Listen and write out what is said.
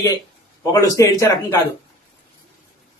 ఒకళ్ళు వస్తే ఏడ్చే రకం కాదు.